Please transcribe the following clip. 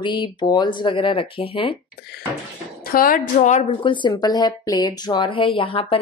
Balls वगैरह रखे हैं। थर्ड ड्रॉअर बिल्कुल सिंपल है, प्लेट ड्रॉअर है। यहाँ पर।